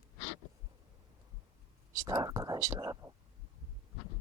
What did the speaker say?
İşte arkadaşlar.